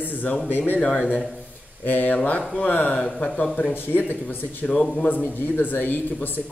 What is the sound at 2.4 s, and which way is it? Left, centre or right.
Speech, left.